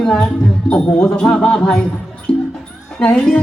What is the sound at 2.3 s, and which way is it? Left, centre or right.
Music, centre.